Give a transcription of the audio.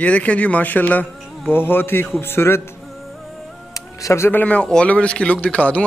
ये देखें जी माशाल्लाह बहुत ही खूबसूरत। सबसे पहले मैं ऑल ओवर इसकी लुक दिखा दूं।